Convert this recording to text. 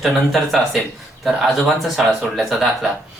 नंतरचा असेल तर आजोबांचा शाळा सोडल्याचा दाखला.